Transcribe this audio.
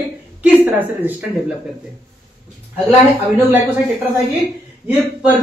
किस तरह से रेजिस्टेंट डेवलप करते हैं। अगला है अमीनोग्लाइकोसाइड टेट्रासाइक्लिन, ये पर।